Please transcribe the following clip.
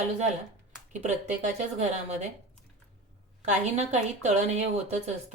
चालू झाला की प्रत्येकाच्याच घरामध्ये काही ना काही तळण हे होतच असतं.